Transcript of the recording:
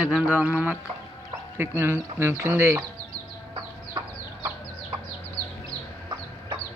Neden de anlamak pek mümkün değil.